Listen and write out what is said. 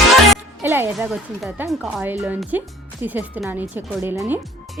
ఇలా ఎర్రగా వచ్చిన తర్వాత ఇంకా ఆయిల్లోంచి తీసేస్తున్నాను ఈ చెకోడీలని.